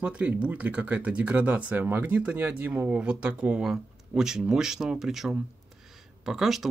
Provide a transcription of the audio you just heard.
Смотреть, будет ли какая-то деградация магнита неодимового, вот такого, очень мощного причем. Пока что